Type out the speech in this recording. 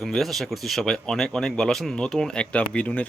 আশা করছি সবাই অনেক অনেক ভালো আছেন। নতুন একটা ভিডিও নিয়ে।